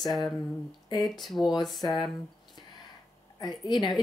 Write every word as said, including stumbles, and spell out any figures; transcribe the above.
Um, it was, um, uh, you know,